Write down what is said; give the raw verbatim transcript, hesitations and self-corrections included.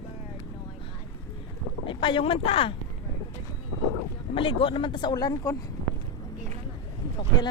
May payong man ta. Maligo naman ta sa ulan kon. Okay lang.